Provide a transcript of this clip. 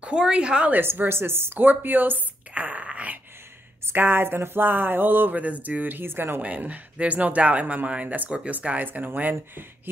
Corey Hollis versus Scorpio Sky. Sky's gonna fly all over this dude. He's gonna win. There's no doubt in my mind that Scorpio Sky is gonna win.